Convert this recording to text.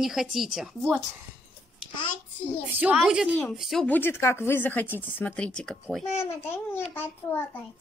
Не хотите. Вот. Хотим. Все будет, как вы захотите. Смотрите, какой. Мама, дай мне потрогать.